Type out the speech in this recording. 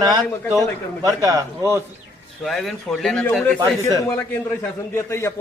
ना तो बर का हो. सोयाबीन फोडल्यानंतर तुम्ही एवढे पैसे पारधी सर. तुम्हाला केंद्र शासन देत या.